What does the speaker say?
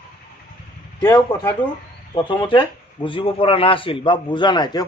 তেওঁ কথাটো প্ৰথমতে বুজিব পৰা নাছিল বা বুজা নাই। তেওঁ।